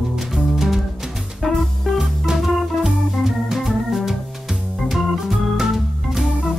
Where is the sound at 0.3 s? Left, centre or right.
Centre.